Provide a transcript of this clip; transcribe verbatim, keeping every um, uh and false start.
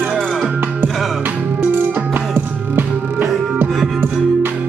Yeah, yeah. Dang it, dang it, dang it.